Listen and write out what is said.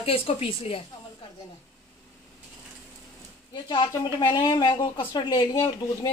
के इसको पीस लिया है, शामिल कर देना है। ये 4 चम्मच मैंने मैंगो कस्टर्ड ले लिया और दूध में।